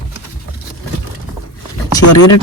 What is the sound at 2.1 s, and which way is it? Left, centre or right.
Speech, left.